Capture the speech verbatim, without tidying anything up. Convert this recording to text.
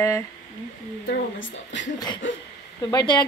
The Roman stop. Happy birthday.